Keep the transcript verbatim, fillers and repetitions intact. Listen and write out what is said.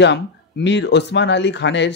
মীর ওসমান আলী খানের।